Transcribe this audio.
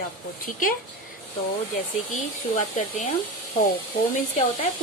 आपको, ठीक है। तो जैसे कि शुरुआत करते हैं हम हो। हो मीन्स क्या होता है?